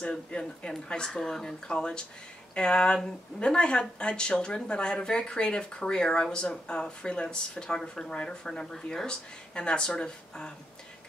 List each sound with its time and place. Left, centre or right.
0.0 s speech: left